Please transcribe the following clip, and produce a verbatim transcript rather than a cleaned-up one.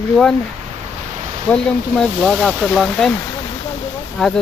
Everyone, welcome to my vlog after long time. आज।